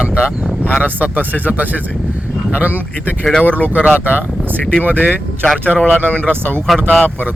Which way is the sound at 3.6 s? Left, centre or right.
Left.